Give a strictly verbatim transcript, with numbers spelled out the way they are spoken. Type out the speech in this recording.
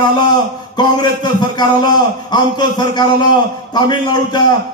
आलं, काँग्रेसचं सरकार आलं, आमचं सरकार आलं, तामिळनाडूच्या.